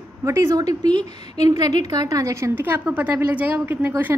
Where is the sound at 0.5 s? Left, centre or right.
Right.